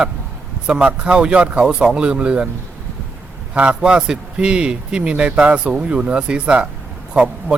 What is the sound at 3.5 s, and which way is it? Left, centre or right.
A man's voice, centre.